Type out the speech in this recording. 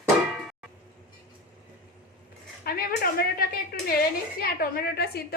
আমি এবার টমেটোটাকে একটু নেড়ে নিচ্ছি, আর টমেটোটা সিদ্ধ।